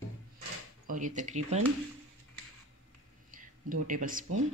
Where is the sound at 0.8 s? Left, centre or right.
Right.